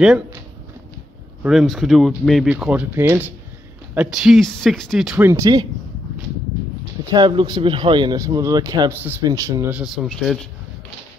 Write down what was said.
Again, rims could do with maybe a coat of paint. A T6020. The cab looks a bit high in it. Some of the cab suspension in it at some stage.